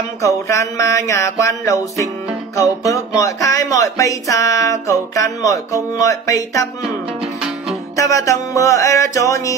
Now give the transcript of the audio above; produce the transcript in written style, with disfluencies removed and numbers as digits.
Khẩu than ma nhà quan lầu sinh, khẩu phước mọi khai mọi pay cha, khẩu than mọi không mọi pay thắp. Thắp thông mưa ê cho nhi.